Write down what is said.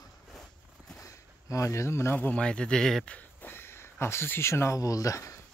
Men o'yladim, bunaqa bo'lmaydi deb. Afsuski, shunaqa bo'ldi.